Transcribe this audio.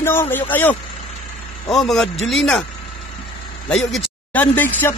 No, layo kayo. Oh, mga Julina. Layo gid. Dan Big Shop.